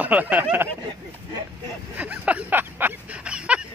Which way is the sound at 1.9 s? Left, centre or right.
Centre.